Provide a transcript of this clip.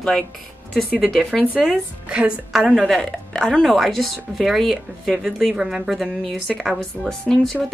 Like, to see the differences, because I don't know, I just very vividly remember the music I was listening to at